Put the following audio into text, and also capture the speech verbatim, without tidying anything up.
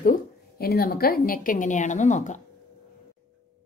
ഇനി നമുക്ക് നെക്ക് എങ്ങനെയാണെന്ന് നോക്കാം.